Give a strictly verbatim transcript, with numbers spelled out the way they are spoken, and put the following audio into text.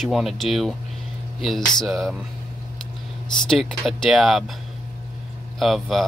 You want to do is um, stick a dab of uh,